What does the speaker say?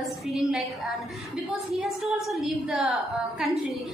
Feeling like, and because he has to also leave the country.